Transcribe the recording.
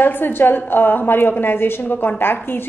जल्द से जल्द हमारी ऑर्गेनाइजेशन को कांटेक्ट कीजिए।